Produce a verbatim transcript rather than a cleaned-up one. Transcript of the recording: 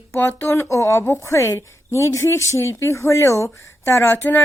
পতন ও অবক্ষয়ের নির্ভীক শিল্পী হলেও তার রচনা।